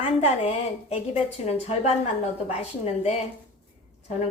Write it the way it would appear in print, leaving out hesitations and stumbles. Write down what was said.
한 단에 애기배추는 절반만 넣어도 맛있는데 저는